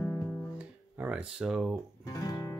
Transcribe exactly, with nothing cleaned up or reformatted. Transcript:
All right, so.